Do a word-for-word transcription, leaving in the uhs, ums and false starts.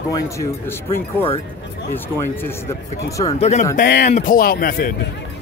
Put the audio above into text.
Going to the Supreme Court is going to, this is the, the concern. They're going to ban the pull-out method.